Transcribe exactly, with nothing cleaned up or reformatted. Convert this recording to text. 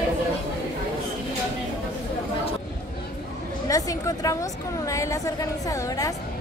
Nos encontramos con una de las organizadoras.